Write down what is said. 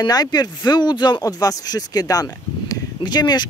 Najpierw wyłudzą od was wszystkie dane. Gdzie mieszkacie?